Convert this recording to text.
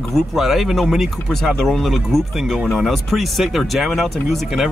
Group ride. I didn't even know Mini Coopers have their own little group thing going on. That was pretty sick. They were jamming out to music and everything.